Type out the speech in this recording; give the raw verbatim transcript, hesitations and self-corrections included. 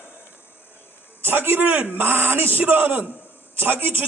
자기를 많이 싫어하는 자기 주.